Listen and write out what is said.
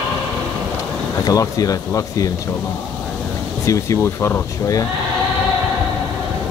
هيطلعوا كتير، هيطلعوا كتير ان شاء الله. سيبه سيبه يفرغ شوية.